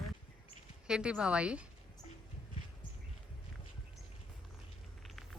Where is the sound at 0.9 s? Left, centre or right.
Centre.